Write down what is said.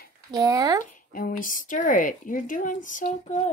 Yeah. And we stir it. You're doing so good.